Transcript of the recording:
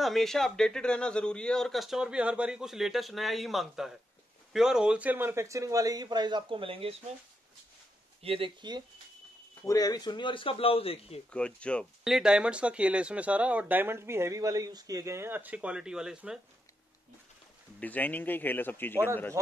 हमेशा अपडेटेड रहना जरूरी है और कस्टमर भी हर बारी कुछ लेटेस्ट नया ही मांगता है। Pure wholesale manufacturing वाले ही प्राइस आपको मिलेंगे इसमें। ये देखिए पूरे हैवी चुन्नी और इसका ब्लाउज देखिए, गजब। ये डायमंड्स का खेल है इसमें सारा, और डायमंड्स भी हैवी वाले यूज किए गए हैं, अच्छी क्वालिटी वाले इसमें। डिजाइनिंग का ही खेल है सब चीज के अंदर।